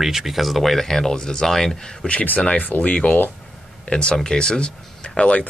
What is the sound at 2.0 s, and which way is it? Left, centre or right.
Speech, left.